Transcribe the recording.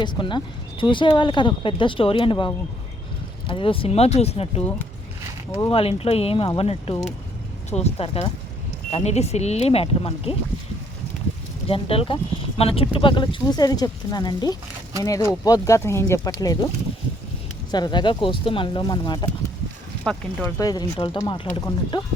చేసుకున్న చూసే వాళ్ళకి అదొక పెద్ద స్టోరీ అండి బాబు. అదేదో సినిమా చూసినట్టు, ఓ వాళ్ళ ఇంట్లో ఏమి అవ్వనట్టు చూస్తారు కదా. కానీ ఇది సిల్లీ మ్యాటర్. మనకి జనరల్గా మన చుట్టుపక్కల చూసేది చెప్తున్నానండి, నేనేదో ఉపోద్ఘాతం ఏం చెప్పట్లేదు. సరదాగా కోస్తూ మనలో మనమాట పక్కింటి వాళ్ళతో ఎదురింటి వాళ్ళతో మాట్లాడుకున్నట్టు.